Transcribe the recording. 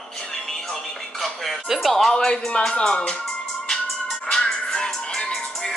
This gonna always be my song.